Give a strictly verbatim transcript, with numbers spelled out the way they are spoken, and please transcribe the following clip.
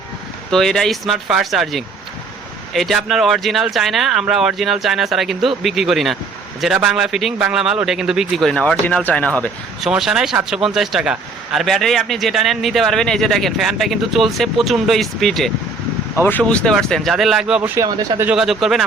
তো এটা smart fast charging, এটা আপনার অরিজিনাল চায়না। আমরা অরিজিনাল চায়না ছাড়া কিন্তু বিক্রি করি না। যেটা বাংলা ফিটিং, বাংলা মাল, ওটা কিন্তু বিক্রি করি না, অরিজিনাল চায়না হবে, সমস্যা নাই। সাতশো পঞ্চাশ টাকা। আর ব্যাটারি আপনি যেটা নেন নিতে পারবেন। এই যে দেখেন, ফ্যানটা কিন্তু চলছে প্রচণ্ড স্পিডে, অবশ্য বুঝতে পারছেন। যাদের লাগবে অবশ্যই আমাদের সাথে যোগাযোগ করবেন।